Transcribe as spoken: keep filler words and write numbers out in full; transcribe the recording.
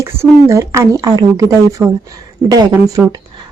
एक सुंदर आणि आरोग्यदायी फळ, ड्रॅगन फ्रूट.